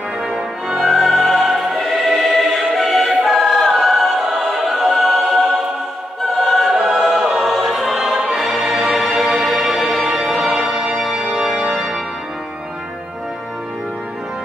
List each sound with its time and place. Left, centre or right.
0.7 s music: centre
4.3 s choir: centre
6.4 s choir: centre
7.0 s music: centre
10.0 s organ: centre